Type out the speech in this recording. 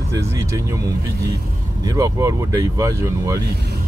Ziyita ennyo mu Mpigi, naye lwakuba waliwo diversion wali.